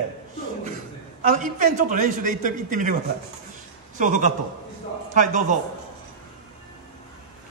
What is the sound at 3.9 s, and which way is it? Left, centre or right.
Speech, right.